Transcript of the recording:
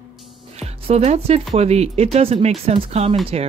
So that's it for the It Doesn't Make Sense commentary.